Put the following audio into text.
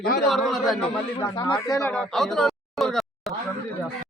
ఎందుకు వాడుతున్నారు దాన్ని? మళ్ళీ దాన్ని అవతల.